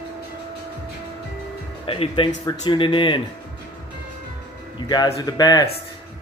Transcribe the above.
Hey, thanks for tuning in. You guys are the best.